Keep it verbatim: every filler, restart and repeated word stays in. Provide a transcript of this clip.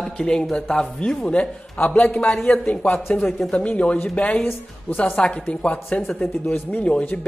Que ele ainda tá vivo, né? A Black Maria tem quatrocentos e oitenta milhões de B Rs, o Sasaki tem quatrocentos e setenta e dois milhões de B